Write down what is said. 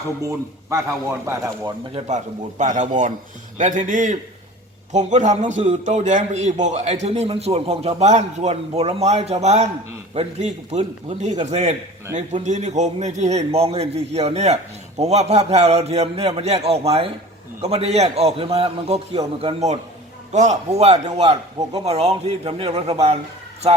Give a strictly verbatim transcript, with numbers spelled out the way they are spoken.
สมบูรณ์ป้าถาวรป้าถาวรไม่ใช่ป้าสมบูรณ์ป้าถาวรแต่ทีนี้ ผมก็ทำหนังสือโต้แย้งไปอีกบอกไอ้ที่นี่มันส่วนของชาวบ้าน ส่วนผลไม้ชาวบ้าน เป็นที่พื้นพื้นที่เกษตร ในพื้นที่นิคมนี่ที่เห็นมองเห็นสีเขียวเนี่ย ผมว่าภาพถ่ายดาวเทียมเนี่ยมันแยกออกไหม ก็ไม่ได้แยกออกใช่ไหมมันก็เกี่ยวเหมือนกันหมด ก็ผู้ว่าจังหวัดผมก็มาร้องที่ทำเนียบรัฐบาล